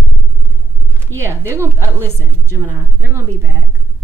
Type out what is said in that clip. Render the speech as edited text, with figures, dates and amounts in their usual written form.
Yeah, they're going to, listen, Gemini, they're going to be back.